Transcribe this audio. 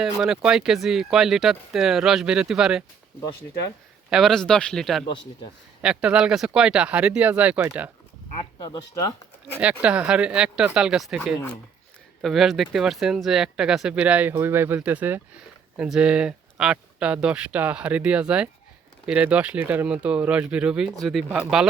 মানে কয় কেজি কয় লিটার রস বেরোতে পারে? 10 litre. Average 10 litre. 10 litre. একটা তাল গাছে কয়টা হাড়ি দেওয়া যায়? কয়টা? 8টা 10টা। একটা হাড়ি, একটা তাল গাছ থেকে। তো ভিউয়ার্স দেখতে পাচ্ছেন যে একটা গাছে প্রায় হবি ভাই বলতেছে যে 8টা 10টা হাড়ি দেওয়া যায়, প্রায় 10 লিটারের মতো রস বেরোবি যদি ভালো।